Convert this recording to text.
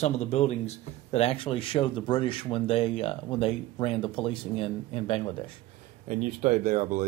Some of the buildings that actually showed the British when they ran the policing in Bangladesh. And you stayed there, I believe.